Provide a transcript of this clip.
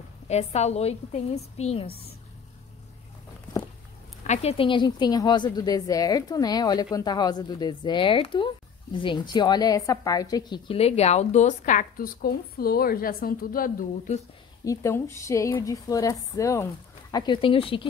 Essa aloe que tem espinhos. Aqui a gente tem a rosa do deserto, né? Olha quanta rosa do deserto. Gente, olha essa parte aqui, que legal. Dos cactos com flor, já são tudo adultos e tão cheio de floração. Aqui eu tenho o chique.